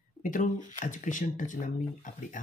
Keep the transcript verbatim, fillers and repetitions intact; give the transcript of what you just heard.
મિત્રો, education touch નામની આપણી આ